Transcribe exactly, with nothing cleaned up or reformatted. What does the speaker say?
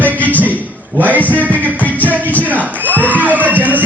ఎక్కించి వైసీపీకి పిచ్చెక్కించిన ప్రతి ఒక్క జన.